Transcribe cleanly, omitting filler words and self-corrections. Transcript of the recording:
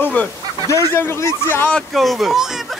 Deze heb ik nog niet zien aankomen. Vol in mijn